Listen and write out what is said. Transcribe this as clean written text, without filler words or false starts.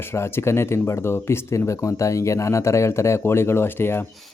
ಚಿಕನ್ನೇ ತಿನ್ನಬಾರ್ದು, ಪೀಸ್ ತಿನ್ನಬೇಕು ಅಂತ ಹಿಂಗೆ ನಾನಾ ಥರ ಹೇಳ್ತಾರೆ. ಕೋಳಿಗಳು ಅಷ್ಟೇ.